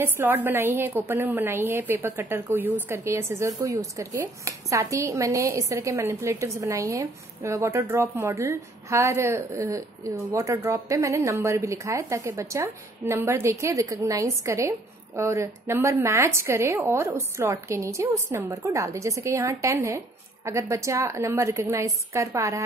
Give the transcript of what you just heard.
Slot बनाई है, एक ओपन बनाई है पेपर कटर को यूज करके या सिजर को यूज करके। साथ ही मैंने इस तरह के मैनिपुलेटिव्स बनाई हैं, water drop model. हर वाटर ड्रॉप पे मैंने नंबर भी लिखा है ताकि बच्चा नंबर देखे, रिकॉग्नाइज करे और नंबर मैच करे और उस स्लॉट के नीचे उस नंबर को डाल दे। जैसे कि यहाँ 10 है, अगर बच्चा नंबर रिकॉग्नाइज कर पा रहा।